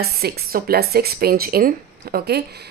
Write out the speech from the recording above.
6. So +6 pinch in. Okay.